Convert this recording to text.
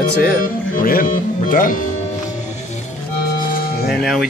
That's it. We're in. We're done. And then now we